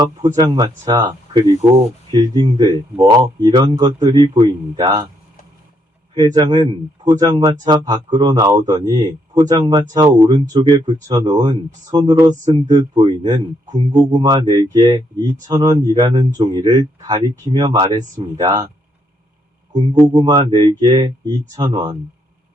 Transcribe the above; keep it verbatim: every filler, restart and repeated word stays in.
포장마차, 그리고 빌딩들, 뭐, 이런 것들이 보입니다. 회장은 포장마차 밖으로 나오더니 포장마차 오른쪽에 붙여놓은 손으로 쓴 듯 보이는 군고구마 네 개 이천 원이라는 종이를 가리키며 말했습니다. 군고구마 네 개 이천 원.